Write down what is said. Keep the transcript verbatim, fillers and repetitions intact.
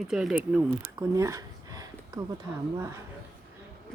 เจอเด็กหนุ่มคนเนี้ย เขาก็ถามว่า